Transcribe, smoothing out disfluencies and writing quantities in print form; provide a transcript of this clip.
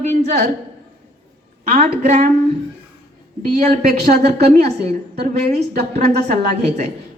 जर 8 gram DL पेक्षा जर कमी असेल तर वेळीच डॉक्टरांचा सल्ला घ्यायचा आहे.